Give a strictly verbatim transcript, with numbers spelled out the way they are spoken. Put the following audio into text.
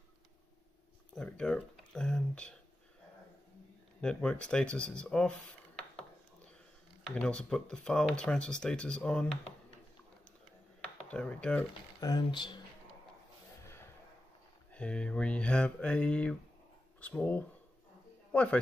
There we go. And network status is off. You can also put the file transfer status on. There we go. And here we have a small Wi-Fi.